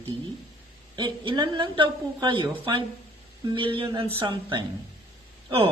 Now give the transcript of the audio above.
Eh, ilan lang daw po kayo? 5 million and something. Oh.